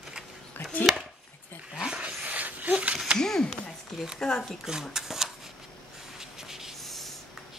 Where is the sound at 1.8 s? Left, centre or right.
Centre.